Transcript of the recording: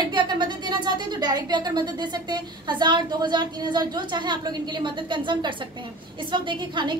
भी आकर मदद देना चाहते हैं तो डायरेक्ट भी आकर मदद दे सकते हैं। 1000, 2000, 3000 जो चाहे आप लोग इनके लिए मदद का इंतजाम कर सकते हैं। इस वक्त देखिए खाने।